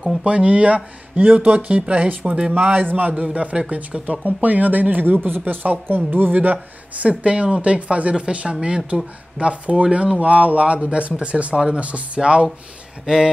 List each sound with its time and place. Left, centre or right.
0.2 s speech: right
2.8 s speech: right
3.1 s speech: right
4.4 s speech: right
6.3 s speech: right
9.8 s speech: right
10.2 s speech: right
13.0 s speech: centre